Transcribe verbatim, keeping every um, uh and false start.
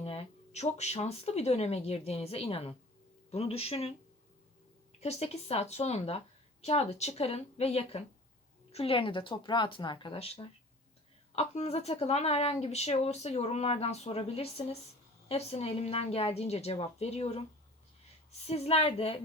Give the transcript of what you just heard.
Çok şanslı bir döneme girdiğinize inanın. Bunu düşünün. kırk sekiz saat sonunda kağıdı çıkarın ve yakın. Küllerini de toprağa atın arkadaşlar. Aklınıza takılan herhangi bir şey olursa yorumlardan sorabilirsiniz. Hepsine elimden geldiğince cevap veriyorum. Sizler de